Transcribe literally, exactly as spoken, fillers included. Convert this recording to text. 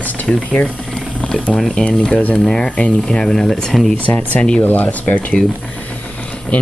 This tube here, one end goes in there, and you can have another, send you, send, send you a lot of spare tube.